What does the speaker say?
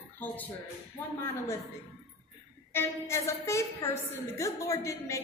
Culture, one monolithic. And as a faith person, the good Lord didn't make